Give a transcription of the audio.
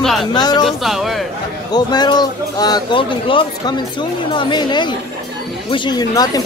Medal, That's a good start, word. Gold medal, Golden Gloves coming soon. You know what I mean? Hey, wishing you nothing.